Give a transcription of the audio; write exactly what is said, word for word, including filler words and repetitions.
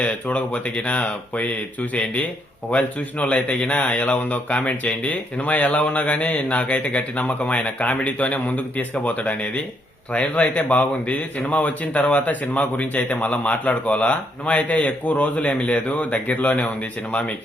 చూడకపోతే గిన పోయి చూసేయండి. ఒకవేళ చూసిన వాళ్ళు అయితే గిన ఎలా ఉందో కామెంట్ చేయండి. సినిమా ఎలా ఉన్నా గానీ నాకైతే గట్టి నమ్మకం ఆయన కామెడీతోనే ముందుకు తీసుకుపోతాడు అనేది. ట్రైలర్ అయితే బాగుంది. సినిమా వచ్చిన తర్వాత సినిమా గురించి అయితే మళ్ళీ మాట్లాడుకోవాలా. సినిమా అయితే ఎక్కువ రోజులు ఏమి లేదు, దగ్గరలోనే ఉంది సినిమా. మీకు.